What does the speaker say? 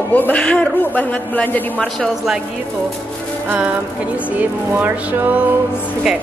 Gue baru banget belanja di Marshalls lagi tuh. Can you see Marshalls? Oke.